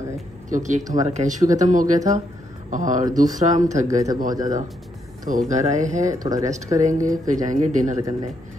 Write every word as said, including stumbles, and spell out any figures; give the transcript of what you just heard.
गए, क्योंकि एक तो हमारा कैश भी ख़त्म हो गया था और दूसरा हम थक गए थे बहुत ज़्यादा। तो घर आए हैं, थोड़ा रेस्ट करेंगे, फिर जाएंगे डिनर करने।